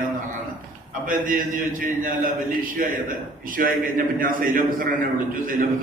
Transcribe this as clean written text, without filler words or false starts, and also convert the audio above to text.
ആളാണ്. അപ്പൊ എന്ത് ചെയ്യുന്നു ചോദിച്ചു കഴിഞ്ഞാൽ വലിയ ഇഷ്യൂ ആയത്. ഇഷ്യൂ ആയി കഴിഞ്ഞപ്പോൾ ഞാൻ സെയിൽ ഓഫീസറെ വിളിച്ചു. Sale officer.